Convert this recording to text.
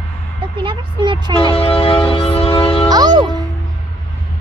Look, we never seen a train like this. Oh!